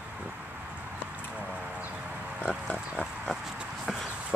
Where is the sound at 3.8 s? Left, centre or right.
Centre.